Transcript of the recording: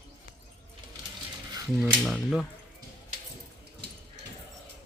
সুন্দর লাগলো।